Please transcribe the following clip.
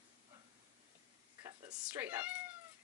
Cut this straight up.